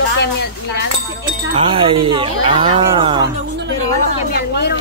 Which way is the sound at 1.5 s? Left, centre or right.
Centre.